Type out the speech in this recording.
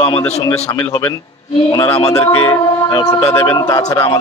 আমাদের সঙ্গে সামিল হবেন, ওনারা আমাদেরকে ফোঁটা দেবেন। তাছাড়া আমাদের।